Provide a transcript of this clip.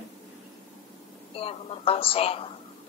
Ya benar Pak Hussein.